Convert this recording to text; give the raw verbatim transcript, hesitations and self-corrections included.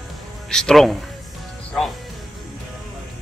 Strong. Strong.